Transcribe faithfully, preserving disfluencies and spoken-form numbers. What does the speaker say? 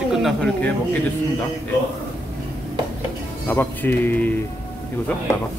끝나서 이렇게 먹게 됐습니다. 네. 나박치 이거죠? 나박치.